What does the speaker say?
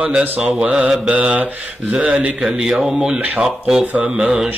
صوابا. ذلك اليوم الحق، فمن.